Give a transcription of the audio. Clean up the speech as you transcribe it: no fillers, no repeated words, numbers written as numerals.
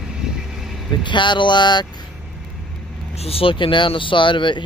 The Cadillac, just looking down the side of it.